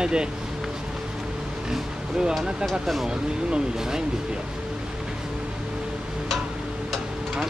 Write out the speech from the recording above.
で。これはあなた方のお水飲みじゃないんですよ。あ